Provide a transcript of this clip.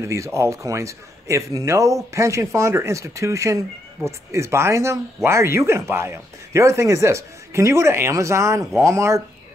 These altcoins. If no pension fund or institution is buying them, why are you going to buy them? The other thing is this. Can you go to Amazon, Walmart,